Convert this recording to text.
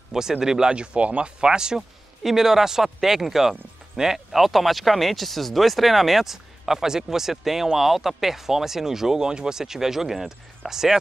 Você driblar de forma fácil e melhorar sua técnica, né? Automaticamente, esses dois treinamentos vai fazer com que você tenha uma alta performance no jogo onde você estiver jogando, tá certo?